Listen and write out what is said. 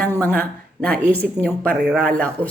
Ng mga naisip niyong parirala o.